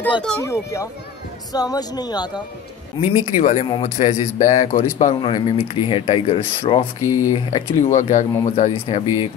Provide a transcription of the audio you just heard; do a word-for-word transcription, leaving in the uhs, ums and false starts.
अच्छी हो क्या, समझ नहीं आता। मिमिक्री वाले मोहम्मद फैज़ is back और इस बार उन्होंने मिमिक्री है टाइगर श्रॉफ की। एक्चुअली हुआ क्या कि मोहम्मद अजीज़ ने अभी एक।